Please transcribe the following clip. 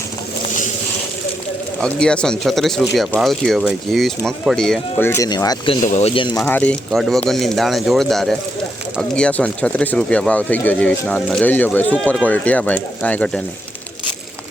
1136 રૂપિયા ભાવ થયો ભાઈ જીવીસ મગફળી. ક્વોલિટીની વાત કરીએ તો ભાઈ વજનમાં સારી, કડ વગરની, દાણે જોરદાર હે. 1136 રૂપિયા ભાવ થઈ ગયો જીવીસના આજના. જોઈ લો ભાઈ, સુપર ક્વોલિટી હા ભાઈ, કાંઈ ઘટે નહીં.